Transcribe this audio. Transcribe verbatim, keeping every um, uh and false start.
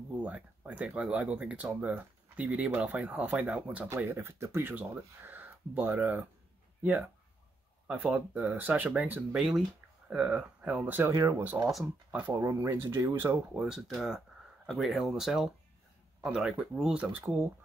Gulak. I think I, I don't think it's on the D V D, but I'll find I'll find out once I play it if the pre-show's on it. But uh, yeah, I thought uh, Sasha Banks and Bayley uh, Hell in a Cell here was awesome. I thought Roman Reigns and Jey Uso was uh, a great Hell in a Cell under I Quit rules. That was cool.